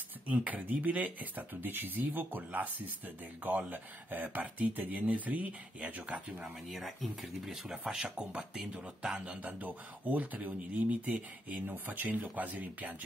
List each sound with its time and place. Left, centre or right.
0.5 s speech: right
6.7 s speech: centre; by 9.5 s right
9.5 s speech: right
11.6 s speech: right